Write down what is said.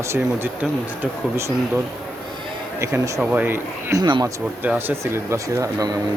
পাশে মসজিদটা খুবই সুন্দর। এখানে সবাই নামাজ পড়তে আসে সিলেটবাসীরা এবং।